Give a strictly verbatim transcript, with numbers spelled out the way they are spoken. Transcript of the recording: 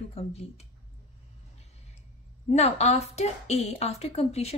To complete. Now after A, after completion